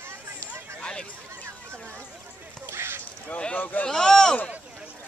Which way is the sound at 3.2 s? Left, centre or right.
Left.